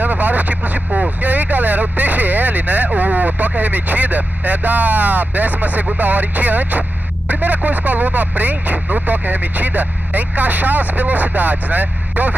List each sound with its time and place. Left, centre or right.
0.0 s vehicle: right
5.9 s speech: right